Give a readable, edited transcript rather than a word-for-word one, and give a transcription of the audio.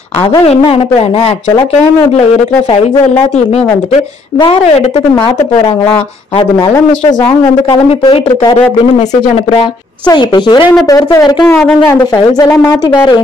அவ என்ன அனுப்புறான்னா, ஆக்சுவலா கேன்வுட்ல இருக்கிற ஃபைல்ஸ் எல்லாத்தையுமே வந்துட்டு வேற இடத்துக்கு மாத்த போறாங்களாம், அதனால மிஸ்டர் ஜாங் வந்து கிளம்பி போயிட்டு இருக்காரு அப்படின்னு மெசேஜ் அனுப்புறா. சோ இப்ப ஹீரோயினை பொறுத்த வரைக்கும் அவங்க அந்த ஃபைல்ஸ் எல்லாம் மாத்தி வேற